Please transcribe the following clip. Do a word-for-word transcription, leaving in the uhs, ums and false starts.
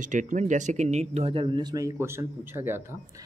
Statement. जैसे कि NEET दो हज़ार उन्नीस में ये क्वेश्चन पूछा गया था।